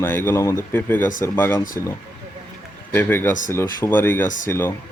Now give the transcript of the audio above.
না, এগুলো আমাদের পেঁপে গাছের বাগান ছিল, পেঁপে গাছ ছিল, সুপারি গাছ ছিল।